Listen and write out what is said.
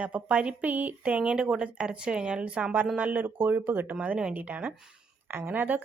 അപ്പോൾ പരിപ്പ് ഈ തേങ്ങേന്റെ കൂടെ അരച്ച് കഴിഞ്ഞാൽ സാമ്പാറിന് നല്ലൊരു കൊഴുപ്പ് കിട്ടും, അതിന് വേണ്ടിയിട്ടാണ്. അങ്ങനെ അത്.